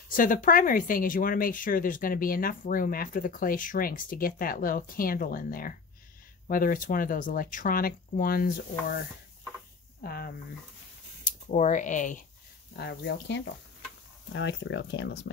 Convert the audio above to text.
So the primary thing is you want to make sure there's going to be enough room after the clay shrinks to get that little candle in there, whether it's one of those electronic ones or a real candle. I like the real candles.